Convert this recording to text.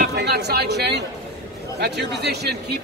On that side, Shane. That's your position. Keep.